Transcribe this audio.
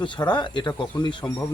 ছাড়া এটা কখনোই সম্ভব।